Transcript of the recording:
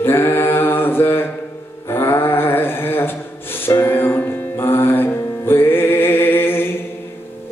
Now that I have found my way.